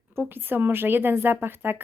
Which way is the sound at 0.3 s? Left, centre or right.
Right.